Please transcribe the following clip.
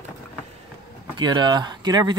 Get everything.